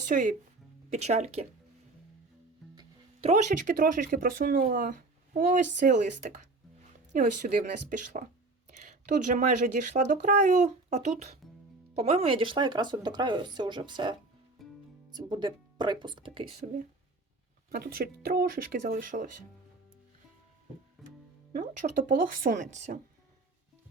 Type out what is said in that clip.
Цієї печальки. Трошечки-трошечки просунула ось цей листик. І ось сюди вниз пішла. Тут же майже дійшла до краю, а тут, по-моєму, я дійшла якраз от до краю, ось це вже все. Це буде припуск такий собі. А тут ще трошечки залишилось. Ну, чортополох сунеться.